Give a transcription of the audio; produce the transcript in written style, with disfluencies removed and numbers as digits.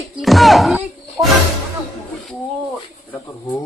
কি কথা? এটা তোর।